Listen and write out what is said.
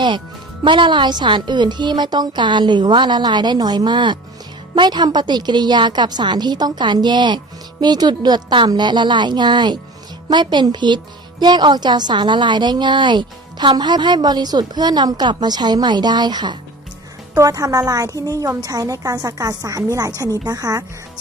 ก ไม่ละลายสารอื่นที่ไม่ต้องการหรือว่าละลายได้น้อยมาก ไม่ทำปฏิกิริยากับสารที่ต้องการแยก มีจุดเดือดต่ำและละลายง่าย ไม่เป็นพิษ แยกออกจากสารละลายได้ง่ายทำให้บริสุทธิ์เพื่อนำกลับมาใช้ใหม่ได้ค่ะ ตัวทำละลายที่นิยมใช้ในการสกัดสารมีหลายชนิดนะคะ